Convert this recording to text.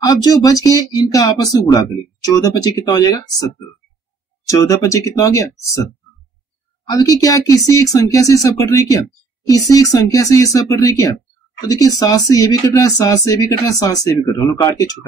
अब जो बच गए इनका आपस में गुणा करेंगे, 14 पचे कितना हो जाएगा 70, 14 पचे कितना हो गया 70। अब देखिए क्या किसी एक संख्या से सब कट रहे हैं क्या, किसी एक संख्या से ये सब कट रहे हैं क्या? तो देखिए 7 से ये भी कट रहा है, 7 से भी कट रहा है, 7 से भी कट रहा है, हम काट के छोटा।